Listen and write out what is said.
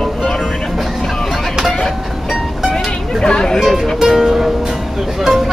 Water in it.